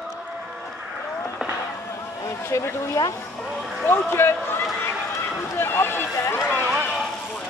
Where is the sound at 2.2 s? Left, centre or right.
Left.